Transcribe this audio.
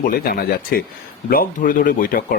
বলে জানা যাচ্ছে। ব্লক ধরে ধরে বৈঠক করা।